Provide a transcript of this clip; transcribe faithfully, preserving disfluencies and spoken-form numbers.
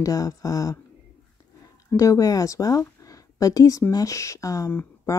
Of uh, underwear as well. But these mesh um, bra.